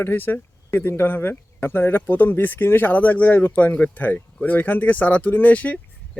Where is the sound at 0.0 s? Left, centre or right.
Left.